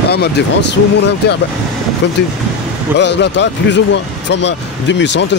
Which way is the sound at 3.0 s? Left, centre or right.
Left.